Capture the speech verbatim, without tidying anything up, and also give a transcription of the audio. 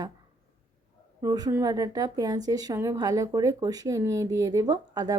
রসুন বাটাটা পেঁয়াজের সঙ্গে ভালো করে কষিয়ে নিয়ে দিয়ে দেব আদা।